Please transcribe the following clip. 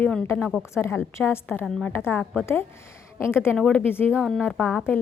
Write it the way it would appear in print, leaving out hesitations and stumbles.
ఉంటే నాకు ఒకసారి హెల్ప్ చేస్తారనమాట. కాకపోతే ఇంకా తిను కూడా బిజీగా ఉన్నారు. పాప.